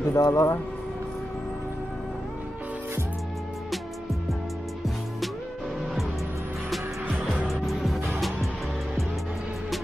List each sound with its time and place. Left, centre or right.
0.0 s speech: left
3.7 s music: centre
7.2 s music: centre